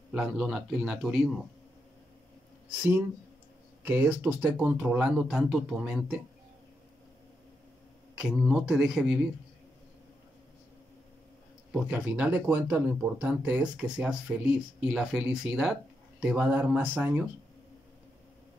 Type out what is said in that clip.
El naturismo, sin que esto esté controlando tanto tu mente que no te deje vivir. Porque al final de cuentas lo importante es que seas feliz, y la felicidad te va a dar más años.